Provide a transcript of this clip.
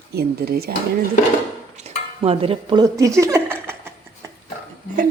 എന്തൊരു ചായയാണിത്, മധുരം എപ്പോഴും എത്തിയിട്ടില്ല.